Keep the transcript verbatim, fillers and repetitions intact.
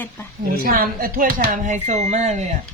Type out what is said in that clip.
หมูชามเอ่อถ้วยชามไฮโซมากเลยอ่ะ